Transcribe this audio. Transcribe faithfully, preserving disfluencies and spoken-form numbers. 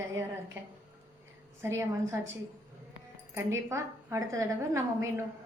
தயாராக இருக்கேன். சரியா மனசாட்சி? கண்டிப்பாக அடுத்த தடவை நம்ம மீண்டும்.